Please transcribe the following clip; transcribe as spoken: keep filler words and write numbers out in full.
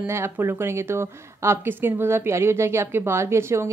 आप फॉलो करेंगे तो आपकी स्किन बहुत ज़्यादा प्यारी हो जाएगी, आपके बाल भी अच्छे होंगे।